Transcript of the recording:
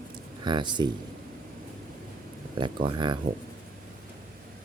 54 และก็ 56